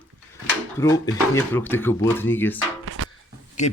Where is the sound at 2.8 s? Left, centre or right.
Right.